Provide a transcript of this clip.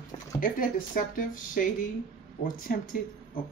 If they're deceptive, shady, or tempted, or